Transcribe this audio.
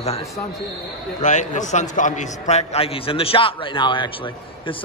His son's here. Yeah. Right? And his son's calling. He's in the shot right now, actually. His